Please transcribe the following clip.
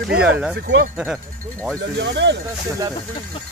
Mial, hein. C'est quoi? Ouais, La Mirabelle. C'est de la prune.